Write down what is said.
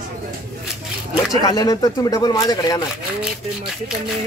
मच्छी खाल्ल्यानंतर तुम्ही डबल माझ्याकडे येणार. ते मच्छी.